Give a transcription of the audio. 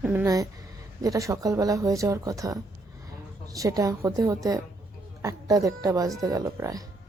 মানে যেটা সকালবেলা হয়ে যাওয়ার কথা সেটা হতে হতে 1টা 1:30 বাজতে গেল প্রায়।